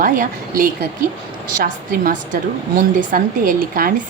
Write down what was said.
ಲೇಖಕಿ. ಶಾಸ್ತ್ರಿ ಮಾಸ್ಟರು ಮುಂದೆ ಸಂತೆಯಲ್ಲಿ ಕಾಣಿಸಿ.